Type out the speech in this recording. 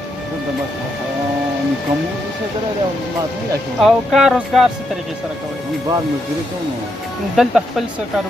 دلته بس کمو څه سره دی او ما څنګه شو. او کار روزګار څه طریقې سره کوئ؟ موږ بار مزدوري کوو. نو دلته خپل څه کار؟